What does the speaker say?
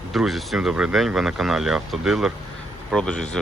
Друзі, всім добрий день! Ви на каналі Автодилер. В продажі.